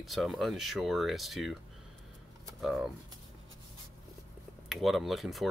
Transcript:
So I'm unsure as to what I'm looking for.